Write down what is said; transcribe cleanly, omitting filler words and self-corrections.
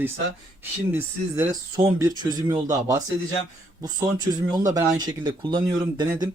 Şimdi sizlere son bir çözüm yolu daha bahsedeceğim. Bu son çözüm yolunu da ben aynı şekilde kullanıyorum, denedim.